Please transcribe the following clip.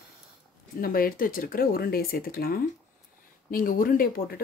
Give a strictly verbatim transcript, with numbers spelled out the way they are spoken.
நம்ம எடுத்து வச்சுருக்கிற உருண்டையை சேர்த்துக்கலாம். நீங்கள் உருண்டையை போட்டுட்டு